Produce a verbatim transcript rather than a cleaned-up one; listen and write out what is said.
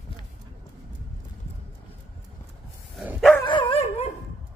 (no speech)